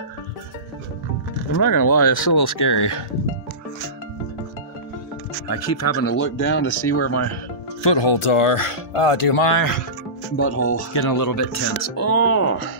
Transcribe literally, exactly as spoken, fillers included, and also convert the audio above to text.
I'm not gonna lie, it's a little scary. I keep having to look down to see where my footholds are. Oh, dude, my butthole getting a little bit tense. Oh.